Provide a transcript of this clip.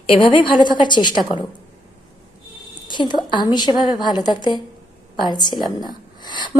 এভাবেই ভালো থাকার চেষ্টা করো। কিন্তু আমি সেভাবে ভালো থাকতে পারছিলাম না।